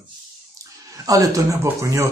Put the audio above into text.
Ale to na boku, nie o